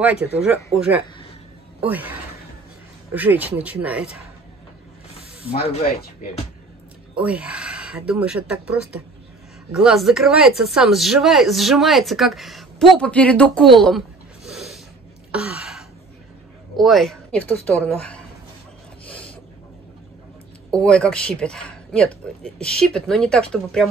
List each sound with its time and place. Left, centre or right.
0.0 s speech: centre
1.8 s speech: centre
5.5 s speech: left
7.2 s speech: centre
13.7 s a sound: centre
16.7 s speech: centre
19.0 s a sound: centre
20.7 s speech: centre